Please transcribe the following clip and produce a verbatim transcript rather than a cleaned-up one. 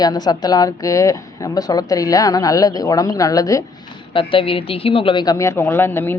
அந்த சத்தெல்லாம் இருக்குது. ரொம்ப சொல்ல தெரியல, ஆனால் நல்லது, உடம்புக்கு நல்லது. ரத்த விருத்தி, ஹீமோகுளோபின் கம்மியாக இருக்கவங்களாம் இந்த மீன்.